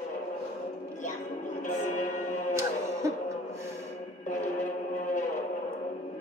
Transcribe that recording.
Yahoo Beats.